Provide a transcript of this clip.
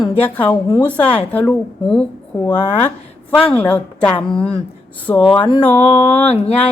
อย่าเข้าหูซ้ายทะลุหูขวา ฟังแล้วจำ สอนน้องใหญ่